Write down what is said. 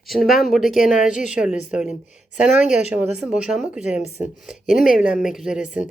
Şimdi ben buradaki enerjiyi şöyle söyleyeyim. Sen hangi aşamadasın? Boşanmak üzere misin? Yeni mi evlenmek üzeresin?